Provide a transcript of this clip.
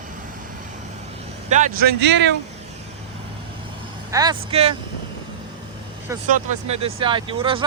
5 джондірів, Ески 680, урожай.